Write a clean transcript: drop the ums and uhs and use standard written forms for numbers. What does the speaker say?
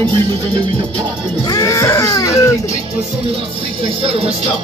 We living in the apocalypse. They say Christianity weak, but soon as I speak, they stutter and stop.